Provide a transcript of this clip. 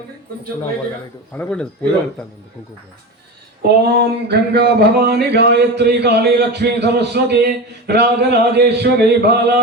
కొంచెం పడకూడదు, పూజ పెడతాను కుంకుమ. ఓం గంగా భవాని గాయత్రి కాళీ లక్ష్మీ సరస్వతి రాజరాజేశ్వరి బాలా.